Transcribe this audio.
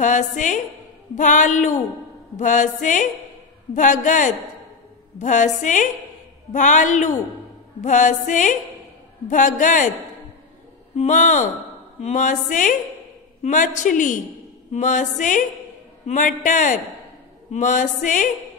भ से भालू, भ से भगत, भ से भालू, भ से भगत। म से मछली, म से मटर, म से।